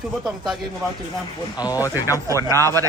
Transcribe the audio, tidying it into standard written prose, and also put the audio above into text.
ชุดบ่ต้องซักเอง เพราะว่าถืกน้ำฝน โอ้ ถืกน้ำฝนเนาะ บ่ได